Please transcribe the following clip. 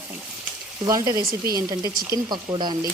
ఇవాళ రెసిపీ ఏంటంటే చికెన్ పకోడా అండి.